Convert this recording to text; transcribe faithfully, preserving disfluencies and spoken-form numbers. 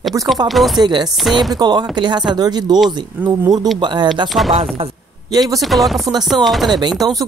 É por isso que eu falo pra você, galera, sempre coloca aquele rastreador de doze no muro do, é, da sua base. E aí você coloca a fundação alta, né, bem? Então se